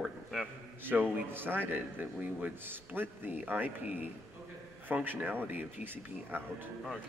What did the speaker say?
Yeah. So we decided that we would split the IP functionality of TCP out.